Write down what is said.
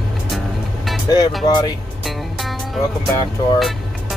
Hey everybody, welcome back to our